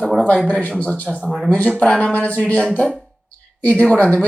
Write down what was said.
కూడా వైబ్రేషన్స్ వచ్చేస్తాయి. Music pranayama CD అంతే, ఇది కూడా అంతే.